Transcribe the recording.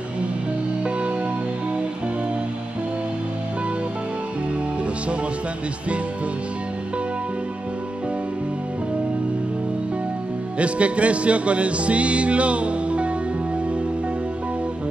Pero somos tan distintos. Es que creció con el siglo.